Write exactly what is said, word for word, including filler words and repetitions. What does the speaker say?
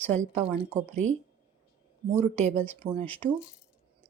ಸ್ವಲ್ಪ ಒಣ ಕೊಬ್ಬರಿ, ಮೂರು ಟೇಬಲ್ ಸ್ಪೂನಷ್ಟು.